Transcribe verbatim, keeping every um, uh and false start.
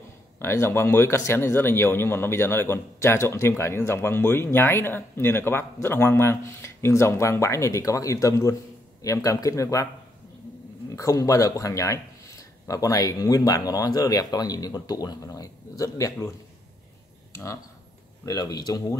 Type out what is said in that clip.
Đấy, dòng vang mới cắt xén thì rất là nhiều, nhưng mà nó bây giờ nó lại còn trà trộn thêm cả những dòng vang mới nhái nữa, nên là các bác rất là hoang mang. Nhưng dòng vang bãi này thì các bác yên tâm luôn, em cam kết với các bác không bao giờ có hàng nhái. Và con này nguyên bản của nó rất là đẹp, các bác nhìn những con tụ này nó rất đẹp luôn. Đó, đây là vỉ chống hú.